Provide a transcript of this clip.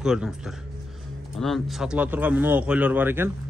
Көрдүңүздөр. Анан сатыла турган мына койлор бар экен.